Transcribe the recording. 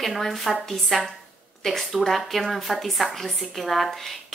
Que no enfatiza textura, que no enfatiza resequedad.